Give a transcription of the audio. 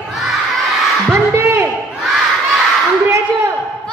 वंदे अंग्रेजों।